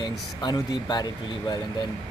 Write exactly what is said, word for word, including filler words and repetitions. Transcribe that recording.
Anudeep batted really well, and then.